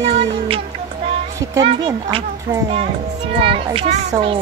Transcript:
She can be an actress. Wow, I just saw.